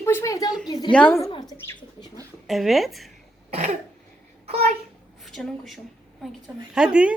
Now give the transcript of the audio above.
Başıma evde alıp gezdirebilirim artık. Tek başıma. Evet. Koy. Uf, canım kuşum. Ha, git ona. Hadi.